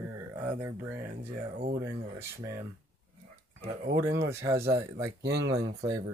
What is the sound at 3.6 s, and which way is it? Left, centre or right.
Speech, right.